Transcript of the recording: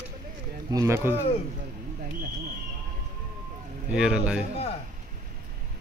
मैं खुद ये रहा ये।